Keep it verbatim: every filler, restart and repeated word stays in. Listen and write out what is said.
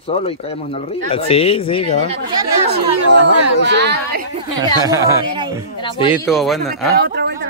Solo y caemos en el río. Sí, sí, cabrón. Sí, estuvo buena. ¿Ah?